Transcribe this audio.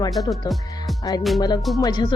वाटत होतं आणि मला खूप मजा.